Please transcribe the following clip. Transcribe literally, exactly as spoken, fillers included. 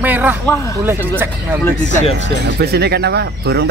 Merah. Wah, boleh dicek nanti. Boleh dicek. Siap, siap. Habis ini kan apa? Burung.